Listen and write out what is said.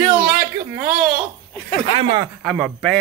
You like them all. I'm a bad.